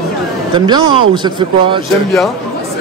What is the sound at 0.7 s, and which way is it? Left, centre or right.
Speech, centre.